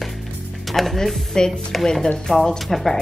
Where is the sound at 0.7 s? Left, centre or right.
Centre.